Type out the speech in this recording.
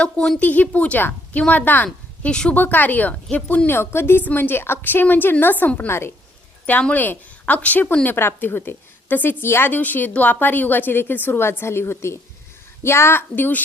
कोणतीही पूजा किंवा दान हे शुभ कार्य, हे पुण्य कधीच म्हणजे अक्षय म्हणजे न संपणारे, त्यामुळे अक्षय पुण्यप्राप्ती होते. तसेच या दिवशी द्वापार युगाची देखील सुरुवात झाली होती. या दिवशी.